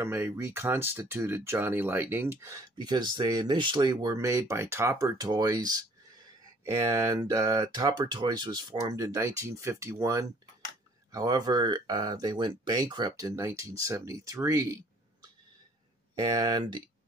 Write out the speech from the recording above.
From a reconstituted Johnny Lightning, because they initially were made by Topper Toys, and Topper Toys was formed in 1951. However, they went bankrupt in 1973. And